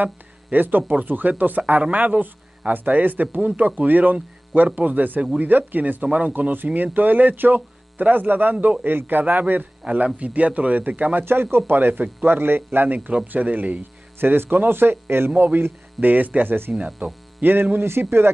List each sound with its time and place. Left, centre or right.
0.0 s speech: right
11.5 s speech: right
14.2 s a man's voice: right
17.4 s a man's voice: right